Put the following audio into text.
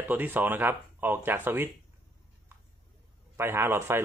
ตัวที่2นะครับออกจากสวิตช์ ไปหาหลอดไฟ